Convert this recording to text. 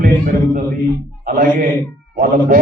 పెరుగుతుంది. అలాగే వాళ్ళ.